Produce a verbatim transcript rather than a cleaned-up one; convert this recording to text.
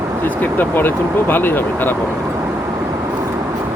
Cheese কেকটা পরে খুলবো, ভালোই হবে, খারাপ হবে না।